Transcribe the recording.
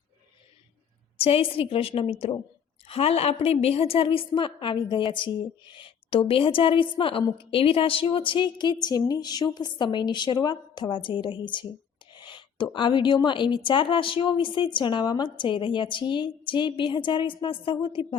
જય શ્રી કૃષ્ણ મિત્રો, હાલ આપણે 2020માં આવી ગયા છીએ. તો 2020માં અમુક એવી રાશિઓ છે કે જેમની શુભ સમયની શરૂઆત થવા જઈ રહી છે. તો આ વિડીયોમાં એવી ચાર રાશિઓ વિશે જણાવવામાં જઈ રહ્યા છીએ જે 2020માં સૌથી.